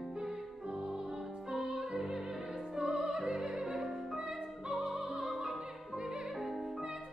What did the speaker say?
Mit meinem Leben, mit